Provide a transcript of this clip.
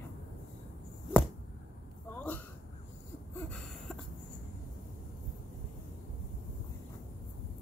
Oh.